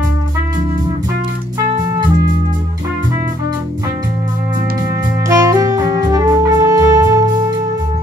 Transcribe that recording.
(no speech)